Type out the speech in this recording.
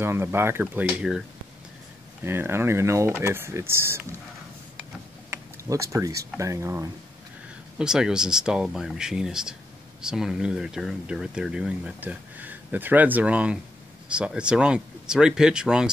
On the backer plate here, and I don't even know if it's looks pretty bang on. Looks like it was installed by a machinist, someone who knew what they're doing, but the thread's the wrong, so it's the right pitch, wrong.